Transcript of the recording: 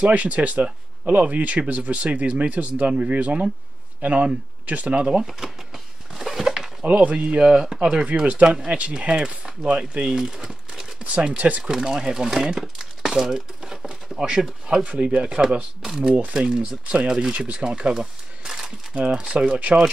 Insulation tester. A lot of YouTubers have received these meters and done reviews on them, and I'm just another one. A lot of the other reviewers don't actually have like the same test equipment I have on hand, so I should hopefully be able to cover more things that certainly other YouTubers can't cover. So we've got a charger.